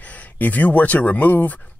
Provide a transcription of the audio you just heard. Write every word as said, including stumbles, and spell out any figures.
If you were to remove